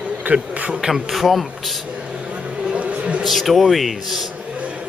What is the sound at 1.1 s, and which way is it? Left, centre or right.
Speech, centre.